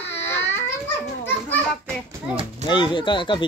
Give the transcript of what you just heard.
Ngay ka.